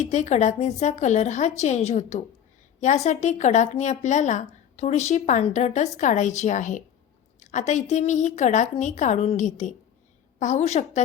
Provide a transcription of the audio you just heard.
इथे कडाकणीचा कलर हा चेंज होतो. यासाठी कडाकणी आपल्याला थोडीशी पांढरटच काढायची आहे. आता इथे मी ही कडाकणी काढून घेते. पाहू शकता.